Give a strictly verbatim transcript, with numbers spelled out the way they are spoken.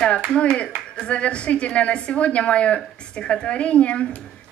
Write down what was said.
Так, ну и завершительное на сегодня мое стихотворение.